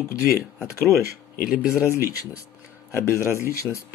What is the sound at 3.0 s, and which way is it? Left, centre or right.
Speech, left.